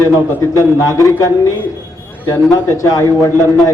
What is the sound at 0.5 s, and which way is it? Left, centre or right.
Speech, left.